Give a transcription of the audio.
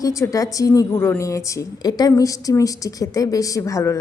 কিছুটা চিনি গুঁড়ো নিয়েছি, এটা মিষ্টি মিষ্টি খেতে বেশি ভালো।